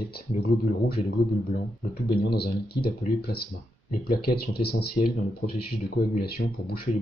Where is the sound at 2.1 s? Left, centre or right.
Left.